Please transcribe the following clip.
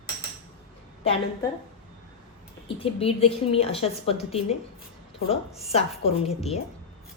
त्यानंतर इथे बीट देखील मी अशाच पद्धतीने थोडं साफ करून घेते आहे.